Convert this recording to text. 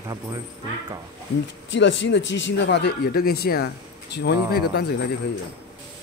它不会搞。你寄了新的机芯的话，这根线啊，重新配个端子给它就可以了。